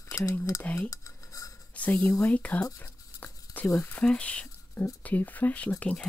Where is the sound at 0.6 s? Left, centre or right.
Left.